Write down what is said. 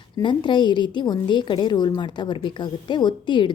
ನಂತರ ಈ ರೀತಿ ಒಂದೇ ಕಡೆ ರೋಲ್ ಮಾಡ್ತಾ ಬರಬೇಕಾಗುತ್ತೆ. ಒತ್ತಿ ಹಿಡಿದು.